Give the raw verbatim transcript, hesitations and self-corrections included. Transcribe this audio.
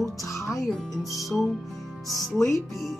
Tired and so sleepy.